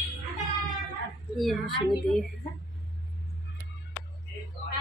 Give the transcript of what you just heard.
ये है शनिदेव।